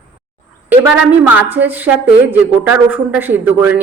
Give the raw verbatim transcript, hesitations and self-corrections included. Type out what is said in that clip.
এবার আমি মাছের সাথে যে গোটা রসুনটা সিদ্ধ করে।